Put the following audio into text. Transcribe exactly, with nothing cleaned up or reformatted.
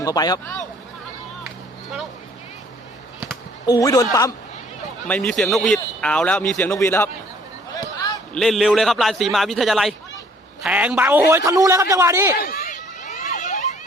เข้าไปครับ โอ้ยโดนปั๊ม ไม่มีเสียงนกหวีดเอาแล้วมีเสียงนกหวีดแล้วครับ เล่นเร็วเลยครับลานสีมาวิทยาลัย แทงไปโอ้โหทะลุแล้วครับจังหวะนี้